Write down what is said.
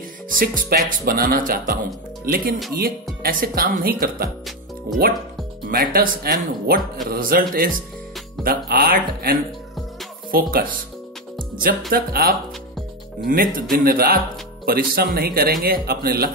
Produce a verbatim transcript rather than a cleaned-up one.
Six packs बनाना चाहता हूं, लेकिन ये ऐसे काम नहीं करता। What matters and what result is the art and focus. जब तक आप नित दिन रात परिश्रम नहीं करेंगे, अपने लक्ष्य।